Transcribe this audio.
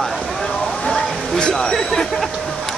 Who's I?